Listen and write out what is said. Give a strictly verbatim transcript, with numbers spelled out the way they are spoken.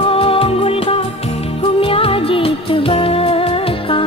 Gulga humya jeet.